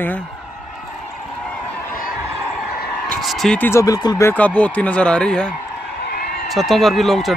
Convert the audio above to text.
हैं। स्थिति जो बिल्कुल बेकाबू होती नजर आ रही है। छतों पर भी लोग चढ़।